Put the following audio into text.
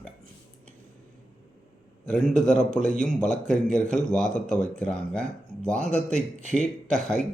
ரெண்டு தரப்புலையும் வழக்கறிஞர்கள் வாதத்தை வைக்கிறாங்க. வாதத்தை கேட்ட ஹை